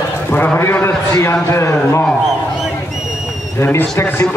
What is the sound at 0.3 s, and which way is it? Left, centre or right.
A man's voice, left.